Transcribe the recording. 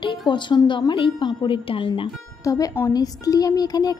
পছন্দ আমার এই পাঁপড়ের ডালনা। তবে অনেস্টলি আমি এখানে।